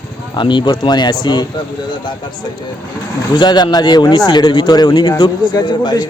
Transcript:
আমি বর্তমানে আছি, বোঝা যান না যে উনি সিলেটের ভিতরে, উনি কিন্তু।